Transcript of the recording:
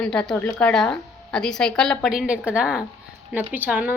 అంట తొడల కాడ. అది సైకిల్లో పడిండేది కదా, నొప్పి చాలా.